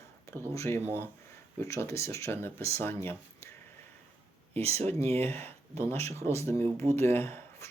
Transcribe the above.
Продовжуємо вивчати священне Писання. І сьогодні до наших роздумів буде